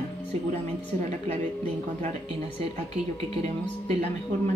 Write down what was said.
Seguramente será la clave de encontrar en hacer aquello que queremos de la mejor manera.